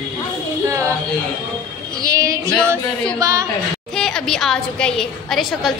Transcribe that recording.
ये जो सुबह थे अभी आ चुका है ये। अरे शक्ल।